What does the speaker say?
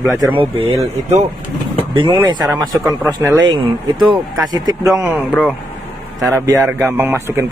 Belajar mobil itu bingung nih cara masukkan persneling. Itu kasih tip dong bro, cara biar gampang masukin.